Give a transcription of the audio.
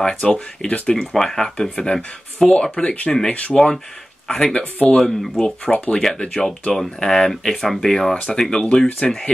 Title. It just didn't quite happen for them. For a prediction in this one, I think that Fulham will properly get the job done, if I'm being honest. I think that Luton hit